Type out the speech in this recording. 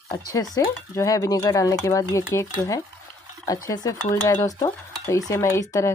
अच्छे से जो है विनेगर डालने के बाद ये केक जो है अच्छे से फूल जाए दोस्तों। तो इसे मैं इस तरह